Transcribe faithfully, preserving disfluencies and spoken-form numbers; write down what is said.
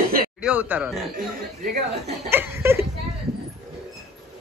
Video ઉતારવાનો.